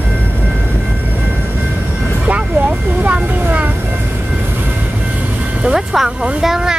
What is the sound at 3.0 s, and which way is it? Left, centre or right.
Vehicle, right.